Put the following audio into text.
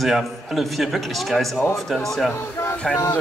Ja, alle vier wirklich gleich auf. Da ist ja kein